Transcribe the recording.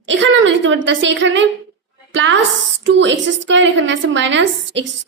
এখানে আমরা দেখতে পারতেছি এখানে plus two x square, এখানে আছে মাইনাস এক্স।